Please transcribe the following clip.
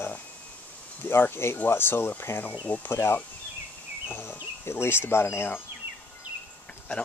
The ARKK 8-watt solar panel will put out at least about an amp. I don't